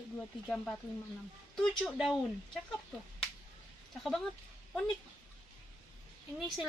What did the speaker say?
2, 3, 4, 5, 6, 7 daun. Cakep tuh. Cakep banget, unik. Ini.